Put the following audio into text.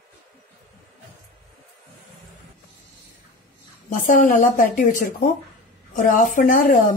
மசாலா நல்லா பரட்டி வச்சிருக்கோம். ஒரு half an hour.